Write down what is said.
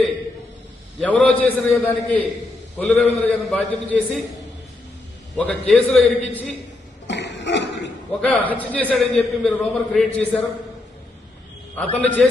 ఎవరో చేసిన దానికి కొల్లు రవీంద్ర గారిని బాధ్యత చేసి ఒక కేసులో ఇరికించి ఒక హత్య చేశాడని చెప్పి మీరు రూమర్ క్రియేట్ చేశారు. అతన్ని.